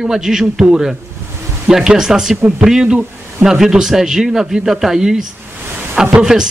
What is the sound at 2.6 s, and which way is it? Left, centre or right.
A man's voice, centre.